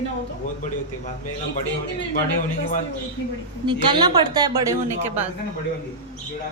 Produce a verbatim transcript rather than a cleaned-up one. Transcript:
बहुत बड़ी होती है बाद में ना, बड़े होने बड़े होने के बाद. इतनी बड़ी. निकालना पड़ता है बड़े होने के बाद. ना, बड़े वाली.